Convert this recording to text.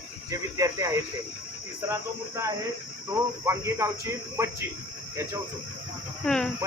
जे विद्यार्थी आहेत ते. तिसरा जो मुद्दा आहे तो वांगी गावची मस्जिद याच्यावर.